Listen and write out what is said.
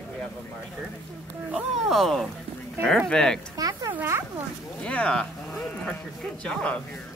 We have a marker. Oh, perfect. That's a red one. Yeah, red marker. Good job.